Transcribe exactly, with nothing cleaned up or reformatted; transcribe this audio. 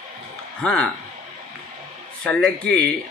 हाँ, शल्य की।